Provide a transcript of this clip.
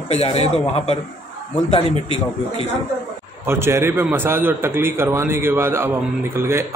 पे जा रहे हैं तो वहाँ पर मुल्तानी मिट्टी का उपयोग कीजिए। और चेहरे पे मसाज और टकली करवाने के बाद अब हम निकल गए।